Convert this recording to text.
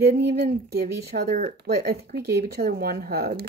Didn't even give each other, like, I think we gave each other one hug.